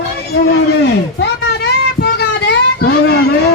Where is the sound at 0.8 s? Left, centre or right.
Left.